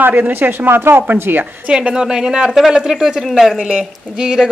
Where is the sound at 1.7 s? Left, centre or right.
Right; by 3.5 s centre.